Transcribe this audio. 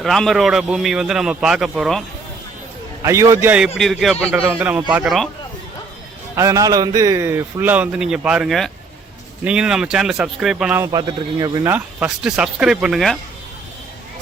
ராமரோட பூமி வந்து நம்ம பார்க்க போகிறோம். அயோத்தியா எப்படி இருக்குது அப்படின்றத வந்து நம்ம பார்க்குறோம். அதனால் வந்து ஃபுல்லாக வந்து நீங்கள் பாருங்கள். நீங்களும் நம்ம சேனலை சப்ஸ்கிரைப் பண்ணாமல் பார்த்துட்டு இருக்கீங்க அப்படின்னா ஃபஸ்ட்டு சப்ஸ்கிரைப் பண்ணுங்கள்.